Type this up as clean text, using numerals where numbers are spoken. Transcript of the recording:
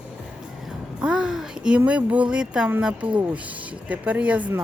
А, і ми були там на площі. Тепер я знаю.